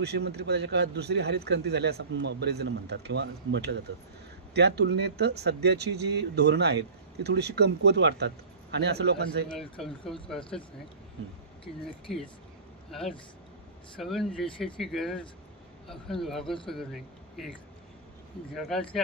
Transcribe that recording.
कृषी मंत्रिपदाच्या काळात दुसरी हरित क्रांती झाली असं आपण बरेच जण म्हणतात किंवा म्हटलं जातं. त्या तुलनेत सध्याची जी धोरणं आहेत ती थोडीशी कमकुवत वाटतात आणि असं लोकांचं मला कमकुवत वाटत नाही की नक्कीच आज सबंध देशाची गरज आपण भागवतो का नाही. एक जगातल्या.